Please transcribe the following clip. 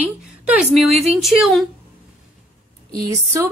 2021. Isso.